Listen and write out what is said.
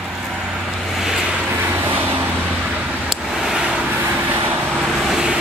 (no speech)